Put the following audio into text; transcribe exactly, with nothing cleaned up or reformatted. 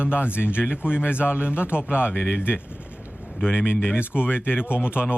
Zincirlikuyu Mezarlığı'nda toprağa verildi. Dönemin Deniz Kuvvetleri Komutanı.